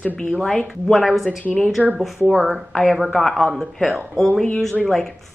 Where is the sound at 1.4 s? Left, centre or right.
Left.